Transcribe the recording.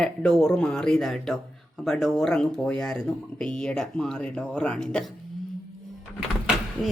Door മാറിയതാണ് കേട്ടോ. അപ്പോൾ ഡോറങ്ങ് പോയായിരുന്നു. അപ്പോൾ ഈയിടെ മാറിയ ഡോറാണിത്. ഇനി.